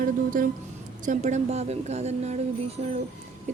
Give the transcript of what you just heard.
దూతను చంపడం భావ్యం కాదన్నాడు విభీషణుడు.